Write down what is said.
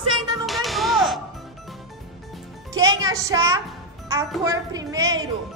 Você ainda não ganhou. Quem achar a cor primeiro